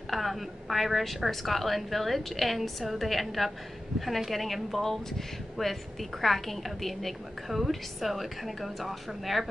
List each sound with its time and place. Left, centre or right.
0.1 s a woman's voice: centre
7.4 s a woman's voice: centre